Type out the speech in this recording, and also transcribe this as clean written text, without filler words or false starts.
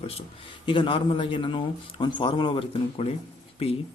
First ಈಗ ನಾರ್ಮಲಾಗಿ ನಾನು ಒಂದು ಫಾರ್ಮುಲಾ ಬರೀತೀನಿ, ನೋಡ್ಕೊಳ್ಳಿ. ಪಿ.